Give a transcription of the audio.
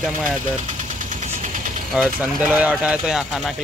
इधर और संदे लोया उठाए तो यहाँ खाना के।